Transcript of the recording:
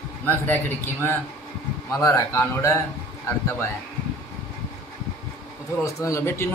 मैं खड़ा खिड़की में, मला रहा कान ओड़ै, अर तब आया। वो थोड़ा उस तरह बेटी।